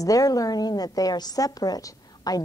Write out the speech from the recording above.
They're learning that they are separate.